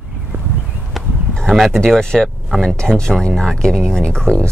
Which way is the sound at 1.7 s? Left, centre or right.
Centre.